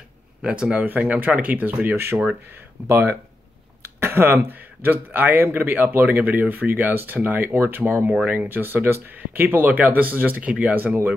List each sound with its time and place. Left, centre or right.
0.4 s speech: centre
2.9 s speech: right